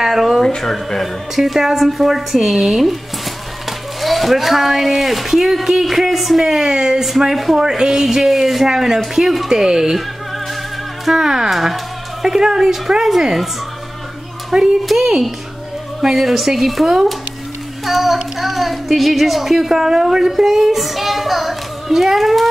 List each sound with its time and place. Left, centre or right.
0.0 s a sound: centre
0.6 s speech: centre
1.3 s a child's voice: centre
4.0 s a child's voice: centre
7.6 s a child's voice: centre
9.5 s speech: centre
11.1 s speech: centre
14.5 s speech: centre
14.9 s a child's voice: centre